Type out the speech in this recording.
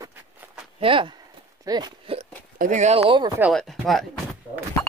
Yeah. See, I think that'll overfill it, but.